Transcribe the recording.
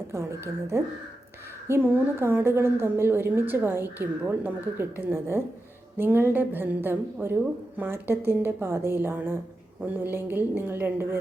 കാണിക്കുന്നത്. ഈ മൂന്ന് കാർഡുകളും തമ്മിൽ ഒരുമിച്ച് വായിക്കുമ്പോൾ നമുക്ക് കിട്ടുന്നത് നിങ്ങളുടെ ബന്ധം ഒരു മാറ്റത്തിന്റെ പാതയിലാണ്. ഒന്നുമില്ലെങ്കിൽ നിങ്ങൾ രണ്ടുപേർ.